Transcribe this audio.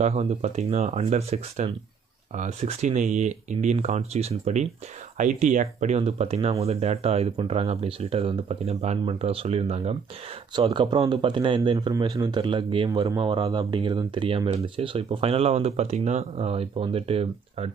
வந்து பார்த்திங்கன்னா under section 16A Indian constitution படி, IT act படி வந்து பார்த்திங்கன்னா அவங்க வந்து டேட்டா இது பண்ணுறாங்க அப்படின்னு சொல்லிட்டு அது வந்து பார்த்திங்கன்னா பேன் பண்ணுறதா சொல்லியிருந்தாங்க. ஸோ அதுக்கப்புறம் வந்து பார்த்திங்கன்னா எந்த இன்ஃபர்மேஷனும் தெரில, கேம் வருமா வராதா அப்படிங்கிறதும் தெரியாமல் இருந்துச்சு. ஸோ இப்போ ஃபைனலாக வந்து பார்த்திங்கன்னா இப்போ வந்துட்டு